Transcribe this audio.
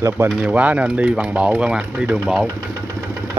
Lục bình nhiều quá nên đi bằng bộ không à, đi đường bộ.